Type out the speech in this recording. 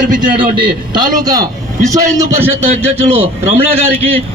కల్పించినటువంటి తాలూకా విశ్వ హిందూ పరిషత్ అధ్యక్షులు రమణ గారికి.